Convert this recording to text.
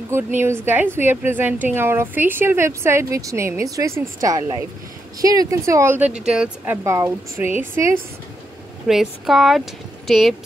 Good news guys, we are presenting our official website which name is Racing Star Live. Here you can see all the details about races, race card, tips.